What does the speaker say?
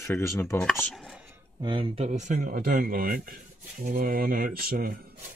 Figures in a box. But the thing that I don't like, although I know it's